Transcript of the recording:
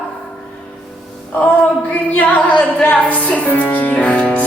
Ognia dla wszystkich.